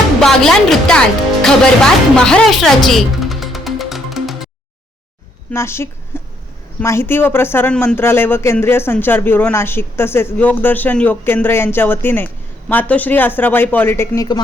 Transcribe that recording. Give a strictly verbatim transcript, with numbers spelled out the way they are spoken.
बागलाण वृत्तांत, खबरबात महाराष्ट्राची. नाशिक. माहिती व प्रसारण मंत्रालय व केंद्रीय संचार ब्युरो नाशिक तसेच योगदर्शन योग केंद्र यांच्या वतीने मातोश्री आसराबाई पॉलिटेक्निक.